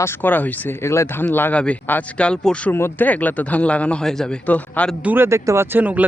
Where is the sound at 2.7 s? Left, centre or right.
Left; by 4.4 s centre.